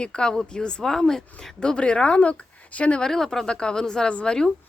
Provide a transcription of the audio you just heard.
Каву п'ю з вами. Добрий ранок. Ще не варила, правда, каву, ну зараз зварю.